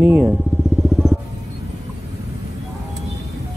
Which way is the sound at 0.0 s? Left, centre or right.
Right.